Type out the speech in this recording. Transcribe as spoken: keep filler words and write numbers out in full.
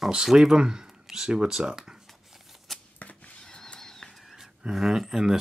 I'll sleeve them, see what's up. All right, and this.